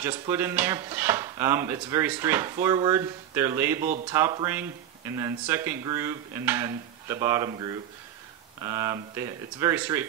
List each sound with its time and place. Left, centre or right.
0.0 s speech: centre